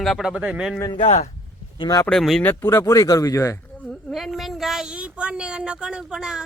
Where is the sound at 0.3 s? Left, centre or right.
Right.